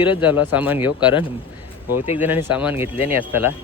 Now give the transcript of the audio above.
फिरत झालो सामान घेऊ, कारण बहुतेक जणांनी सामान घेतले नाही असताला.